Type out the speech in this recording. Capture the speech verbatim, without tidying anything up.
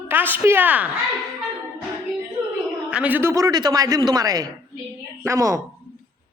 কাশপিয়া, আমি যদি উপরে উঠি তোমায় দিম তোমারে। নামো।